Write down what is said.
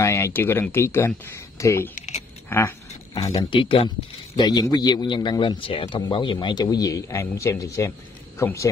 Ai chưa có đăng ký kênh thì đăng ký kênh để những video của Nhân đăng lên sẽ thông báo về máy cho quý vị. Ai muốn xem thì xem, không xem.